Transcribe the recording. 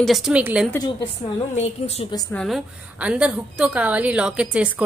Just మీకు length చూపిస్తున్నాను, makings చూపిస్తున్నాను. అందరు హుక్తో కావాలి లాకెట్స్ వేసుకో.